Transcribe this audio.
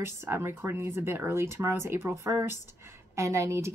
I'm recording these a bit early. Tomorrow's April 1st, and I need to